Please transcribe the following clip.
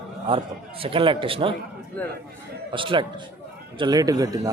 ఆరు పళ్ళు. Second లాక్టేషనా? First lactation, కొంచెం లేటుగా కట్టిందా?